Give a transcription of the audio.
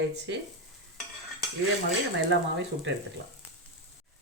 ஆயிடுச்சு. இதே மாதிரி நம்ம எல்லா மாவையும் சுட்டு எடுத்துக்கலாம்.